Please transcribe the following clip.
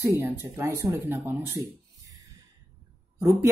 C answer. તો અહીં શું લખી નાખવાનું? સી. રૂપિયા.